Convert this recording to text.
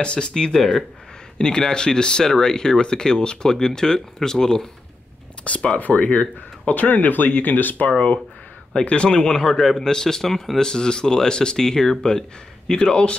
SSD there, and you can actually just set it right here with the cables plugged into it. There's a little spot for it here. Alternatively, you can just borrow, like there's only one hard drive in this system, and this is this little SSD here, but you could also